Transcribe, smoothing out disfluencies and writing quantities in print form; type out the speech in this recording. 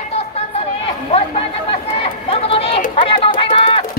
スタンドにお集まりいただきまして誠にありがとうございます。